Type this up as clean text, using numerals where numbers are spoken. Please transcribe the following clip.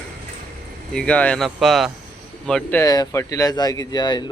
ಈಗ ಏನಪ್ಪ, ಮೊಟ್ಟೆ ಫರ್ಟಿಲೈಸ್ ಆಗಿದೆಯಾ ಇಲ್ವಾ?